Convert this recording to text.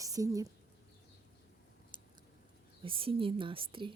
Осінній настрій.